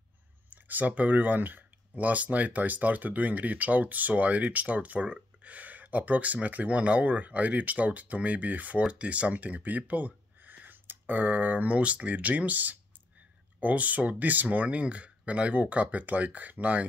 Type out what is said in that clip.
Sup everyone, last night I started doing reach out, so I reached out for approximately 1 hour. I reached out to maybe 40 something people, mostly gyms. Also this morning when I woke up at like 9.